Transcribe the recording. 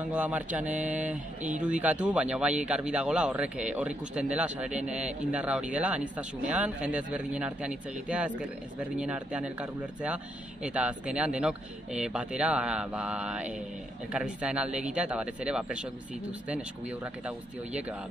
Da martxan irudikatu, baina bai garbi dagola horrek hor ikusten dela sareren indarra hori dela, aniztasunean, jende ezberdinen artean hitz egitea, ezberdinen artean elkar ulertzea, eta azkenean denok batera elkarbizitzaren alde egitea, eta batez ere presoek bizi dituzten eskubide urraketa guzti horiek.